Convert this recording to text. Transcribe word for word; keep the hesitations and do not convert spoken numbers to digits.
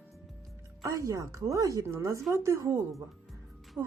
А як лагідно назвати голуба?